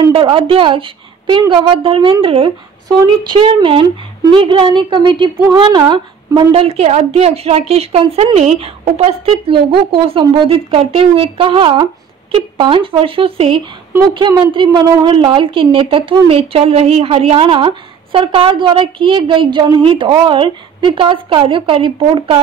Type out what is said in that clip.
मंडल अध्यक्ष पिंगवा धर्मेंद्र सोनी, चेयरमैन निगरानी कमेटी पुहाना मंडल के अध्यक्ष राकेश कंसल ने उपस्थित लोगों को संबोधित करते हुए कहा कि 5 वर्षों से मुख्यमंत्री मनोहर लाल के नेतृत्व में चल रही हरियाणा सरकार द्वारा किए गए जनहित और विकास कार्यों का रिपोर्ट।